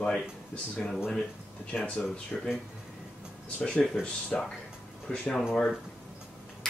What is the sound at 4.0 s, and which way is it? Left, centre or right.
Speech, centre.